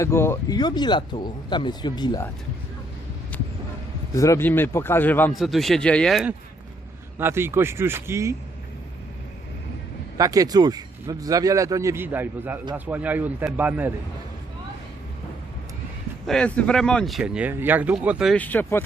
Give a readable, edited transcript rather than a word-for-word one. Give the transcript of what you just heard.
Jubilatu. Tam jest jubilat. Zrobimy, pokażę wam, co tu się dzieje na tej Kościuszki. Takie coś. No, za wiele to nie widać, bo zasłaniają te banery. To jest w remoncie, nie? Jak długo to jeszcze potrwa?